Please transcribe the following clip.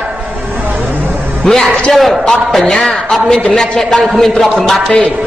អ្នកខ្ជិលអត់បញ្ញាអត់មានចំណេះចេះដឹងគ្មានទ្រព្យសម្បត្តិទេ។